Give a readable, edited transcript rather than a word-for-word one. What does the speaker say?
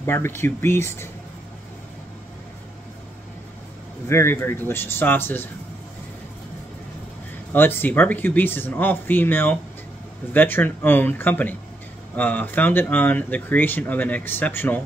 Barbecue Beast. Very, very delicious sauces. Let's see. Barbecue Beast is an all-female, veteran-owned company. Founded on the creation of an exceptional